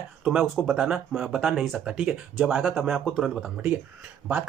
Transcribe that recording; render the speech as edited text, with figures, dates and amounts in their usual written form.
तो मैं उसको बता नहीं सकता, ठीक है। जब आएगा तब मैं आपको तुरंत बताऊंगा, ठीक है। बात।